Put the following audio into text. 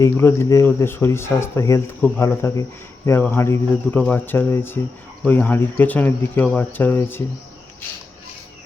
এইগুলো দিলে ওদের শরীর স্বাস্থ্য, হেলথ খুব ভালো থাকে। দেখো, হাঁড়ির ভিতরে দুটো বাচ্চা রয়েছে, ওই হাঁড়ির পেছনের দিকেও বাচ্চা রয়েছে।